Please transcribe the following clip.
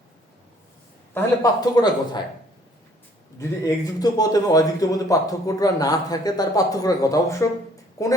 তাহলে পার্থক্যটা কোথায়? যদি একযুক্ত পদ এবং অযুক্ত মধ্যে পার্থক্যটা না থাকে, তার পার্থক্যটা কোথায়? অবশ্য কোনো।